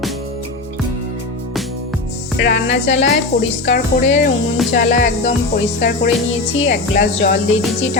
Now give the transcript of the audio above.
রান্না চালায় পরিষ্কার করে উনুন চালা একদম পরিষ্কার করে নিয়েছি। এক গ্লাস জল দিয়ে দিচ্ছি।